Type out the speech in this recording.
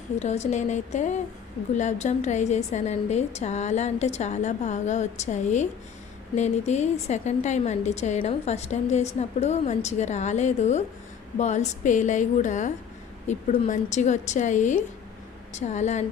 ఈరోజు నేనైతే గులాబ్ జామ్ ట్రై చేశానండి. చాలా అంటే చాలా బాగా వచ్చాయి. నేను ఇది సెకండ్ టైం అండి చేయడం. ఫస్ట్ టైం చేసినప్పుడు మంచిగా రాలేదు, బాల్స్ పేలాయి కూడా. ఇప్పుడు మంచిగా వచ్చాయి. చాలా.